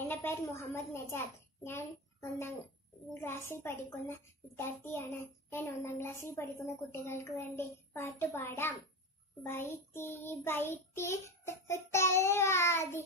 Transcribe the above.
എന്റെ പേര് മുഹമ്മദ് നജാദ്. ഞാൻ ഒന്നാം ക്ലാസ്സിൽ പഠിക്കുന്ന വിദ്യാർത്ഥിയാണ്. ഞാൻ ഒന്നാം ക്ലാസ്സിൽ പഠിക്കുന്ന കുട്ടികൾക്ക് വേണ്ടി പാട്ട് പാടാം. ബൈത്തി ബൈത്തി തഹ്തൽ വാദി.